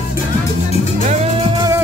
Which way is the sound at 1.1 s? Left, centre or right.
Centre.